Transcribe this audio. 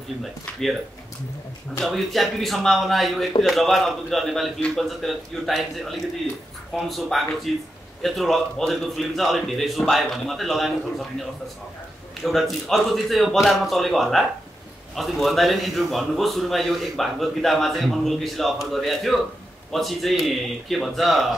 फिल्मलाई लिएर। अनि अब यो च्यापिने सम्भावना, यो एकतिर जवान अर्कोतिर नेपाली फिल्म पनि छ, तर यो टाइम चाहिँ अलिकति कम सो पाएको चिज, यत्रो बजेटको फिल्म छ, अलिक धेरै सो पायो भने मात्रै लगानी उठाउन सकिने अवस्था छ, एउटा चिज। अर्को चिज चाहिँ यो बजारमा चलेको हल्ला, अस्ति भुवन दाइले पनि इन्टरभ्यू भन्नुभयो, सुरुमा यो एक भागवत गीतामा चाहिँ अनमोल केसीलाई अफर गरिरहेको थियो, पछि चाहिँ के भन्छ।